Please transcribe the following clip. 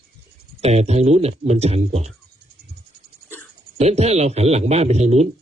แต่ทางนู้นน่ะมันชันกว่า เพราะฉะนั้นถ้าเราหันหลังบ้านไปทางนู้น